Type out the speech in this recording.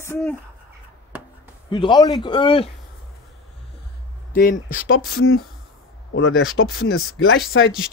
Hydrauliköl, den Stopfen oder der Stopfen ist gleichzeitig.